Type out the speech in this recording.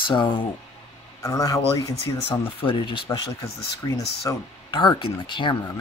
So I don't know how well you can see this on the footage, especially because the screen is so dark in the camera.